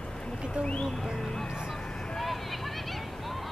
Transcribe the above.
Look at the little birds.